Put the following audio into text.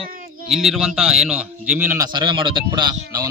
ಇಲ್ಲಿರುವಂಥ ಏನು ಜಮೀನನ್ನು ಸರ್ವೆ ಮಾಡೋದಕ್ಕೆ ಕೂಡ ನಾವು.